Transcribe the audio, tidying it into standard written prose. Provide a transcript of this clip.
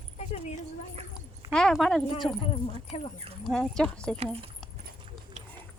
একটা রিলস বানাবো। হ্যাঁ, বানাবি তো, চল। মাঠে বানাবো। হ্যাঁ, চ সেখানে।